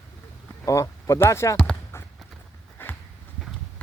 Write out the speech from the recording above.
О, подача.